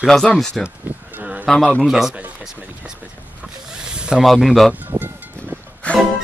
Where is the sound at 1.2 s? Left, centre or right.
Centre.